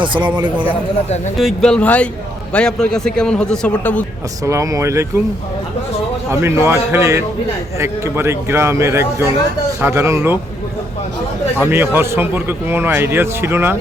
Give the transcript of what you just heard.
আসসালামু আলাইকুম। ইকবাল ভাই, ভাই আপনার কাছে কেমন হজের সফরটা? আসসালামু আলাইকুম। আমি নোয়াখালীর একেবারে গ্রামের একজন সাধারণ লোক। আমি হজ সম্পর্কে কোনো আইডিয়া ছিল না।